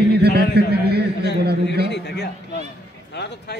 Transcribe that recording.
नहीं थे बैट फेंकने के लिए, इसलिए बोला रुक जाओ।